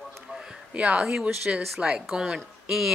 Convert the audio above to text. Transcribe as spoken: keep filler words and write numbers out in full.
Y'all, he was just like going in.